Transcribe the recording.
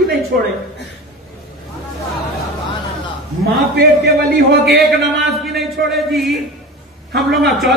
नहीं छोड़े। माँ पेट के वली हो के एक नमाज भी नहीं छोड़े जी। हम लोग।